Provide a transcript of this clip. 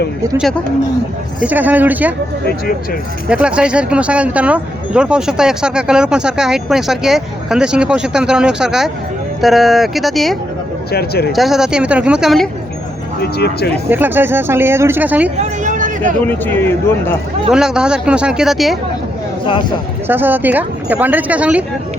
हे तुमच्या आता याची काय सांगा जोडीची? त्याची 41. 1,40,000 किंमत सांगा मित्रांनो. जोड पाहू शकता, एकसारखा कलर पण सारखा, हाईट पण एकसारखी आहे. खांदे शिंगे पाहू शकता मित्रांनो, एकसारखा आहे. तर किती दाती आहे? चार चार आहे. चार सहा दाती आहे मित्रांनो. किंमत काय म्हणली? त्याची 41. 1,40,000 सांगली. या जोडीची काय सांगली? त्या दोन्हीची 2.10. 2,10,000 किंमत सांग. किती दाती आहे? सहा सहा. सहा सहा दाती आहे का? त्या पांढऱ्याची काय सांगली?